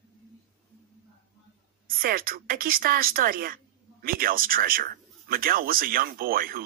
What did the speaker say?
Certo, aqui está a história. Miguel's treasure. Miguel was a young boy who